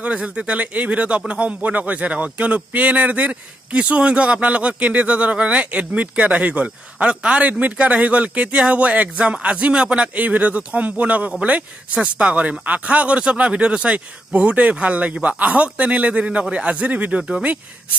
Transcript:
কৰিছিল, তেতিয়াহ'লে এই ভিডিঅ'টো আপুনি সম্পূৰ্ণকৈ চাই থাকক, কিয়নো PNRDৰ কিছু সংখ্যক আপোনালোকৰ কেণ্ডিডেটৰ কাৰণে এডমিট কাৰ্ড আহি গ'ল। আৰু কাৰ এডমিট কাৰ্ড আহি গ'ল, কেতিয়া হ'ব এক্সাম, আজি মই আপোনাক এই ভিডিঅ'টোত সম্পূৰ্ণকৈ ক'বলৈ চেষ্টা কৰিম। আশা কৰিছোঁ আপোনাৰ ভিডিঅ'টো চাই বহুতেই ভাল লাগিব। আহক তেনেহ'লে দেৰি নকৰি আজিৰ ভিডিঅ'টো আমি।